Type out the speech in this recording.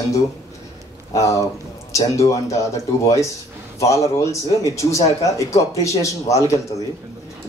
Chandu and the other two boys, వాళ్ళ roles మీరు చూశాక ఎక్కువ అప్రిషియేషన్ వాళ్ళకి వెళ్తుంది.